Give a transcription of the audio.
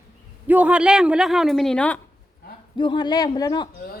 อยู่ฮอดแรงไปแล้วเฮานี่มื้อนี้เนาะ อยู่ฮอดแรงไปแล้วเนาะ เออ